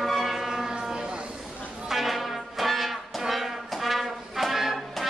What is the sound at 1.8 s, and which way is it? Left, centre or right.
Brass instrument, centre.